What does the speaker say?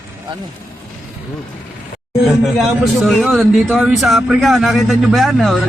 Ano? So yun, nandito kami sa Africa. Nakita nyo ba yan? Oh?